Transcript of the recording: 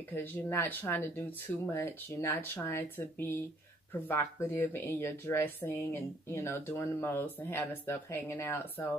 Because you're not trying to do too much. You're not trying to be provocative in your dressing and, you know, doing the most and having stuff hanging out. So